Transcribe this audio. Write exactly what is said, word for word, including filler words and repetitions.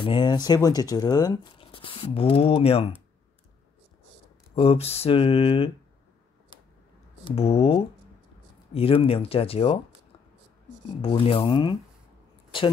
그다음에 세 번째 줄은 무명, 없을 무, 이름 명자지요. 무명.